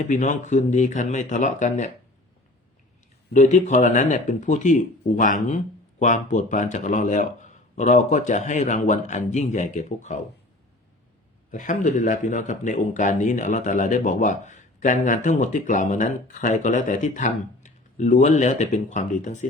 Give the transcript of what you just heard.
พี่น้องคืนดีกันไม่ทะเลาะกันเนี่ย โดยที่เขาเหล่านั้นเนี่ยเป็นผู้ที่หวังความโปรดปรานจากอัลลอฮ์แล้ว เราก็จะให้รางวัลอันยิ่งใหญ่แก่พวกเขา อัลฮัมดุลิลลาห์พี่น้องครับในองค์การนี้เนี่ยอัลลอฮ์ตะอาลาได้บอกว่าการงานทั้งหมดที่กล่าวมานั้น ใครก็แล้วแต่ที่ทำ ล้วนแล้วแต่เป็นความดีทั้งสิ้น